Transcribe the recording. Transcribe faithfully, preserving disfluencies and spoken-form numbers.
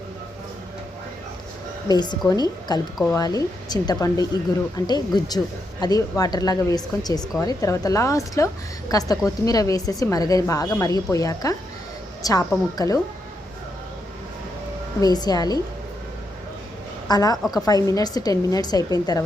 వేసుకొని కలుపుకోవాలి. చింతపండు ఇగురు అంటే గుజ్జు, అది వాటర్ లాగా వేసుకొని చేసుకోవాలి. తర్వాత లాస్ట్లో కాస్త కొత్తిమీర వేసేసి మరగ బాగా మరిగిపోయాక చేప ముక్కలు వేసేయాలి. అలా ఒక five minutes ten minutes అయిపోయిన తర్వాత.